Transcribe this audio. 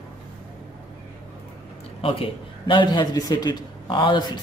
Okay, now it has resetted all of its.